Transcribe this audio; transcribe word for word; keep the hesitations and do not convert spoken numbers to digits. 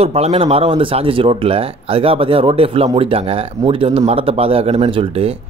ஒரு பழமையான மரம் வந்து சாஞ்சிச்சு ரோட்டில். அதுக்காக பார்த்தீங்கன்னா ரோட்டே ஃபுல்லாக மூடிட்டாங்க. மூடிட்டு வந்து மரத்தை பாதுகாக்கணுமேனு சொல்லிட்டு.